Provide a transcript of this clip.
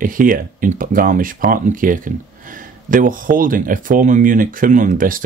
Here in Garmisch-Partenkirchen. They were holding a former Munich criminal investigator.